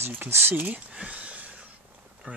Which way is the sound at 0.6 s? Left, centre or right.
Right.